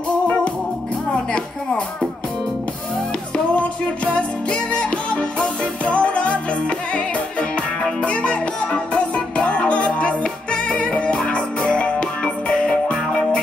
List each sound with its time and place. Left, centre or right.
1.3 s speech: left
3.5 s music: left